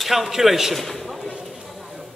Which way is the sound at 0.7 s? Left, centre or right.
Centre.